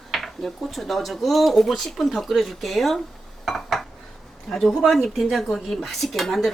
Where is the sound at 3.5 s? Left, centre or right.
Centre.